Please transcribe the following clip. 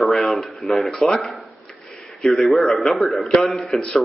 Around 9 o'clock. Here they were, outnumbered, outgunned, and